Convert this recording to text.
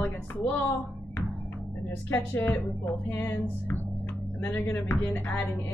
Against the wall and just catch it with both hands. And then you're going to begin adding